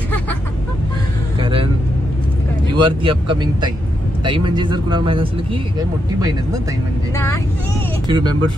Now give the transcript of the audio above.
कारण you are the upcoming ताई. ताई म्हणजे जर कुणाला माहित असलं की काय मोठी बहीणच ना ताई म्हणजे. नाही. You remember.